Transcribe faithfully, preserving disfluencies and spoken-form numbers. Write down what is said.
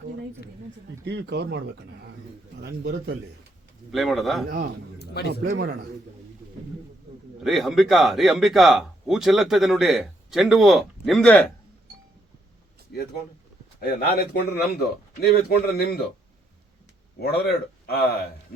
ಈ TV cover ಮಾಡ್ಬೇಕಣ್ಣ, ಅದು ಹಂಗೆ ಬರುತ್ತೆ ಅಲ್ಲಿ. ಪ್ಲೇ ಮಾಡೋದಾ? ಹಾಂ, ಪ್ಲೇ ಮಾಡೋಣ. ರೀ ಅಂಬಿಕಾ, ರೀ ಅಂಬಿಕಾ, ಹೂ ಚೆಲ್ಲಾಗ್ತದೆ ನೋಡಿ, ಚೆಂಡು ಹೂವು ನಿಮ್ದೇ. ಎತ್ಕೊಂಡು, ಅಯ್ಯೋ, ನಾನ್ ಎತ್ಕೊಂಡ್ರೆ ನಮ್ದು, ನೀವ್ ಎತ್ಕೊಂಡ್ರೆ ನಿಮ್ದು. ಹೊಡೆದ್ರೆ ಎರಡು. ಆ.